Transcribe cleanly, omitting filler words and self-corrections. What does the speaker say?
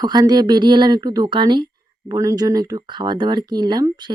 ওখান দিয়ে বেরিয়ে এলাম একটু দোকানে, বোনের জন্য একটু খাবার দাবার কিনলাম।